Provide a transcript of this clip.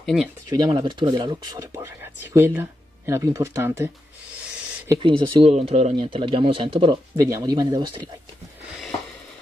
E niente, ci vediamo all'apertura della Luxury Ball, ragazzi. Quella è la più importante. E quindi sono sicuro che non troverò niente, là già me lo sento, però vediamo, dipende dai vostri like.